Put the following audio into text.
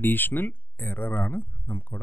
Additional എററാണ് നമുക്കവിടെ.